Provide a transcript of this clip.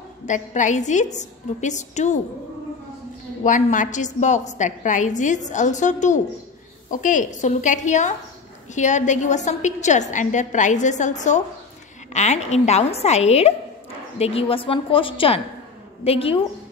That price is rupees 2. One matches box, that price is also 2. Okay, so look at here. Here they give us some pictures and their prices also. And in downside they give us one question. They give